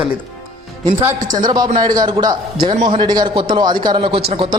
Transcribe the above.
లేదు. ఇన్ఫ్యాక్ట్ చంద్రబాబు నాయుడు గారు కూడా జగన్మోహన్ రెడ్డి గారు కొత్తలో అధికారంలోకి వచ్చిన కొత్తలో.